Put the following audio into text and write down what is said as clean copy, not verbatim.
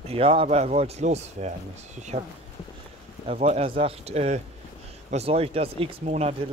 Ja, aber er wollte es loswerden. Er sagt, was soll ich das x Monate